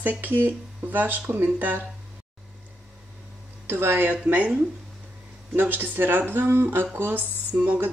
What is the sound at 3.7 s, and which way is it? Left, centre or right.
Speech, right.